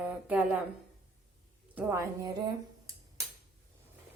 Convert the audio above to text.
Qələm layneri.